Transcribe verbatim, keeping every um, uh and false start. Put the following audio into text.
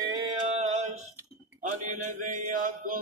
Ανήλευε Ιακώβ.